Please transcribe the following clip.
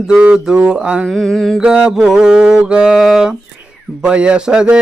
ಅಂಗಭೋಗ ಬಯಸದೆ.